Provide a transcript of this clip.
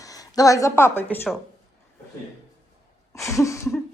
Давай за папою пішов. Пошли.